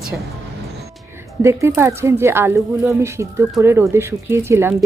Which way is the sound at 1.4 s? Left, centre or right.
Centre.